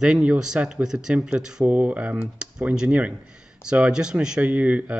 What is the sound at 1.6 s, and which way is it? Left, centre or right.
Speech, right.